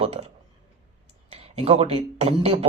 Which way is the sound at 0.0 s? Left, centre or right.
Right.